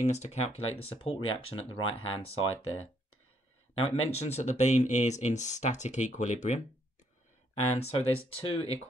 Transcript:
Us to calculate the support reaction at the right hand side there. Now it mentions that the beam is in static equilibrium, and so there's two